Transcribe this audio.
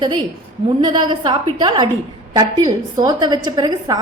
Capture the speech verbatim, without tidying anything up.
முன்னதாக சாப்பிட்டால் அடி, தட்டில் சோத்த வச்ச பிறகு.